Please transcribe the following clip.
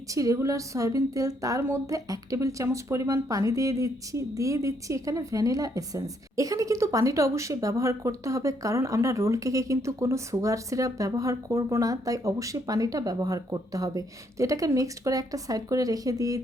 Regular soybean তেল, তার মধ্যে 1 টেবিল চামচ পরিমাণ পানি দিয়ে দিচ্ছি। দিয়ে দিচ্ছি এখানে ভ্যানিলা এসেন্স। এখানে কিন্তু পানিটা অবশ্যই ব্যবহার করতে হবে, কারণ আমরা রোল কেকে কিন্তু কোনো সুগার সিরাপ ব্যবহার করব না, তাই অবশ্যই পানিটা ব্যবহার করতে হবে। তো এটাকে মিক্সড করে একটা সাইড করে রেখে দিয়ে।